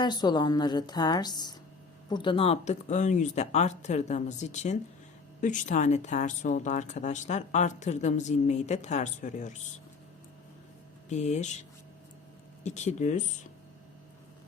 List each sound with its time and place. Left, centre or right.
0.0 s a woman's voice: centre
11.1 s speech: left
12.6 s speech: left